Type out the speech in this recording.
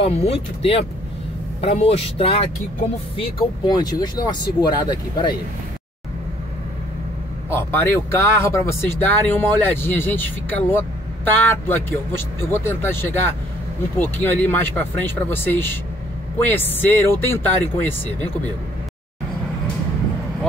Há muito tempo para mostrar aqui como fica o ponte. Deixa eu dar uma segurada aqui, peraí. Ó, parei o carro para vocês darem uma olhadinha. Gente, fica lotado aqui. Eu vou tentar chegar um pouquinho ali mais para frente para vocês conhecerem ou tentarem conhecer. Vem comigo.